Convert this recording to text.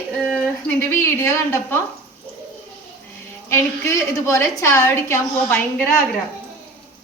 നിന്റെ വീഡിയോ കണ്ടപ്പോ എനിക്ക് ഇതുപോലെ ചായ കുടിക്കാൻ പോവാൻ ഭയങ്കര ആഗ്രഹം.